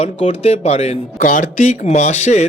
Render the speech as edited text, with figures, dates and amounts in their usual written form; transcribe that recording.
করতে পারেন। কার্তিক মাসের।